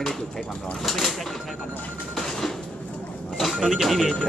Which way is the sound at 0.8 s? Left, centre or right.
Centre.